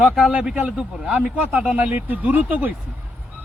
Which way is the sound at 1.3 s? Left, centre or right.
Right.